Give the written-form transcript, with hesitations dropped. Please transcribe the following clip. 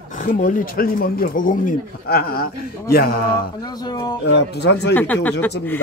그 멀리 천리먼길 허공님. 야, 안녕하세요. 부산서 이렇게 오셨습니다.